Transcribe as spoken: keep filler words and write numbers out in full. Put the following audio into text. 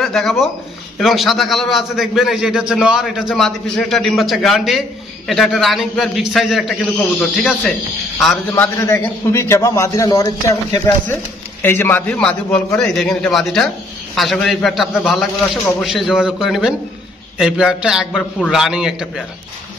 দেখাবো এবং সাদা কালারও আছে দেখবেন। এই যে এটা হচ্ছে নর, এটা হচ্ছে মাদি, পিছনে একটা ডিম বাচ্চা গ্যারান্টি। এটা একটা running pair, big সাইজের একটা কিন্তু কবুতর, ঠিক আছে। আর এই যে মাদিটা দেখেন খুবই খেপা, মাদিটা নরের চেয়ে এখন খেপে আছে। এই যে মাদি, মাদি বল করে, এই দেখেন এটা মাদিটা। আশা করি এই পেয়ারটা আপনার ভালো লাগবে দর্শক, অবশ্যই যোগাযোগ করে নেবেন। এই পেয়ারটা একবার ফুল রানিং একটা পেয়ার।